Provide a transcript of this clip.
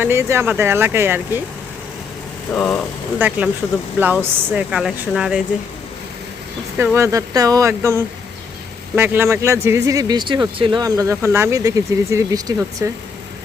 মানে যে আমাদের এলাকায় আর কি। তো দেখলাম শুধু ব্লাউজ কালেকশন। আর এই যে আজকের ওয়েদারটাও একদম মেঘলা মেঘলা, ঝিরিঝিরি বৃষ্টি হচ্ছিল। আমরা যখন নামি দেখি ঝিরিঝিরি বৃষ্টি হচ্ছে।